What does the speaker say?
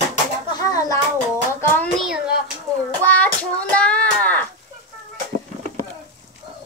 那个哈拉我讲你了，我去哪？